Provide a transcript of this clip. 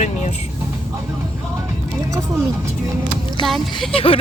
Görünmüyor. Ne kafamı ittiriyorum? Ben.